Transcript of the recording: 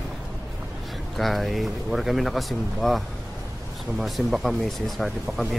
Kay waray kami nakasimba. So, masimba kami since adi pa kami.